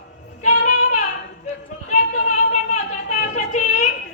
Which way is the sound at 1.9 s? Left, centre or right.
Left.